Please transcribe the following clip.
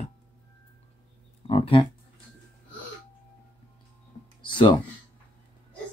Okay. So.